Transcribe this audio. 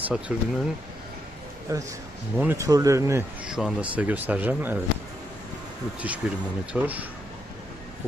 Satürn'ün, evet, monitörlerini şu anda size göstereceğim. Evet. Müthiş bir monitör.